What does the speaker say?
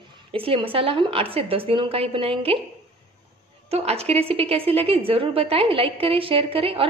इसलिए मसाला हम 8 से 10 दिनों का ही बनाएंगे। तो आज की रेसिपी कैसी लगी ज़रूर बताएं, लाइक करें, शेयर करें और।